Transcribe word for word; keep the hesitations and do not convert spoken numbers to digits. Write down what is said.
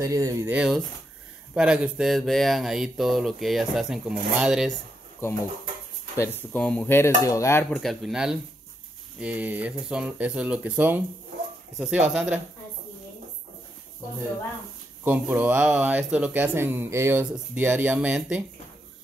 Serie de videos para que ustedes vean ahí todo lo que ellas hacen como madres, como, como mujeres de hogar, porque al final eh, eso, son, eso es lo que son. ¿Eso sí va, Sandra? Así es. Comprobado. Comprobado, esto es lo que hacen ellos diariamente.